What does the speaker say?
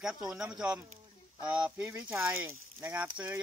แคปซูลท่านผู้ชม พี่วิชัยนะครับซื้อ